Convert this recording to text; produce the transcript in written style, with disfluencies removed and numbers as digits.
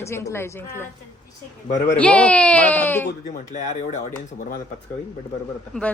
जिंकलाय, जिंकलाय. बरोबर आहे. ये! मला धाकधूक होत होती, म्हटलं यार एवढ्या ऑडियन्स समोर माझा पचका होईल, बट बरोबर होता.